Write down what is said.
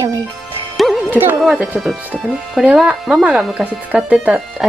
やばいです。じゃあここはじゃあちょっと映しとくね。これはママが昔使ってた。